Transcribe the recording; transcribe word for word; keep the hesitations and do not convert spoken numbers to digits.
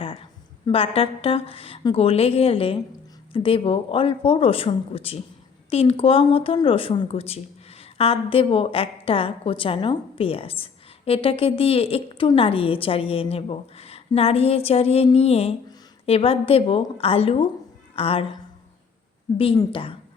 বাটারটা গলে গেলে দেব অল্প রসুন কুচি, তিন কোয়া মতন রসুন কুচি, আর দেব একটা কোচানো পেঁয়াজ। এটাকে দিয়ে একটু নাড়িয়ে চাড়িয়ে নেব। নাড়িয়ে চাড়িয়ে নিয়ে এবার দেব আলু আর বিনটা।